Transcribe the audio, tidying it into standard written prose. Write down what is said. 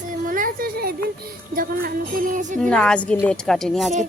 মনে আছে সেদিন যখন নানুকে নিয়ে এসে? না, আজকে লেট কাটেনি, আজকে।